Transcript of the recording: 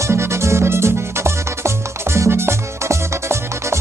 (no speech)